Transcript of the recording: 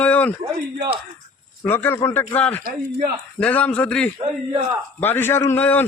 উন্নয়ন, local contractor Nezam Chowdhury, বারিশার উন্নয়ন।